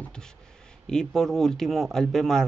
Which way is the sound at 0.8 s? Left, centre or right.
Centre.